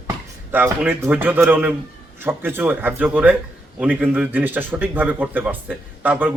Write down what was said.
তা উনি ধৈর্য ধরে উনি সবকিছু হেফজ করে উনি কিন্তু জিনিসটা সঠিকভাবে করতে পারছে। তারপর।